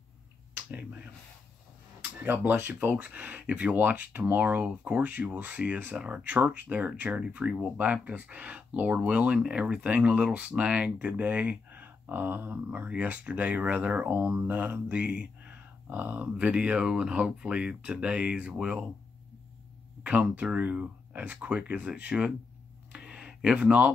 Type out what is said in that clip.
Amen. God bless you, folks. If you watch tomorrow, of course, you will see us at our church there at Charity Freewill Baptist. Lord willing, everything a little snag today, or yesterday rather, on the video, and hopefully today's will come through as quick as it should. If not,